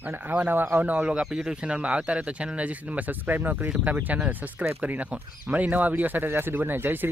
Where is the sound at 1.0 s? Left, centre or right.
Centre; by 4.8 s right.